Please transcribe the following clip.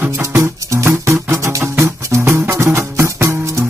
(no speech)